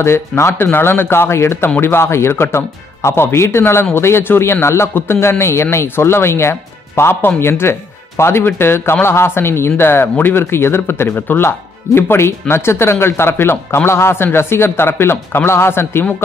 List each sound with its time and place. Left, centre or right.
0.0 s speech: left
0.7 s speech: left